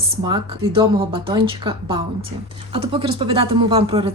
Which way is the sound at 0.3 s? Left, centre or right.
Centre.